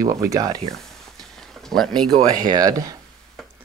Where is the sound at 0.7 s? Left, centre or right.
Centre.